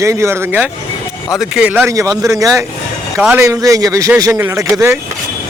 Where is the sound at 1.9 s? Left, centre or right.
Right.